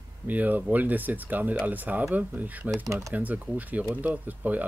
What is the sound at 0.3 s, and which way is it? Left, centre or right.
Speech, right.